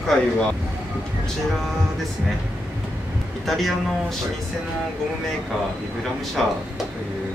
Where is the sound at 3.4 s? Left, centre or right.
Centre.